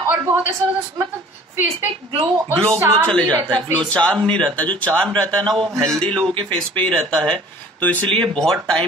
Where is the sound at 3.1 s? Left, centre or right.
Centre.